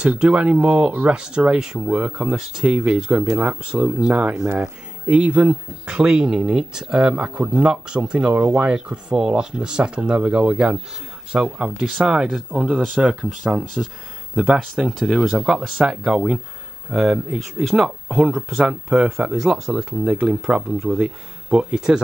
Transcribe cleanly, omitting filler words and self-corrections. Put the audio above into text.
To do any more restoration work on this TV is going to be an absolute nightmare. Even cleaning it, I could knock something or a wire could fall off and the set will never go again. So I've decided, under the circumstances, the best thing to do is I've got the set going. It's not 100% perfect, there's lots of little niggling problems with it, but it is